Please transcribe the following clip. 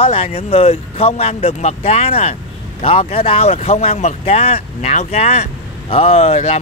Đó là những người không ăn được mật cá nè. Đó, cá đao là không ăn mật cá, nạo cá. Là.